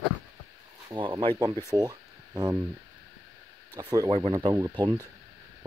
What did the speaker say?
Right, I made one before. I threw it away when I done all the pond.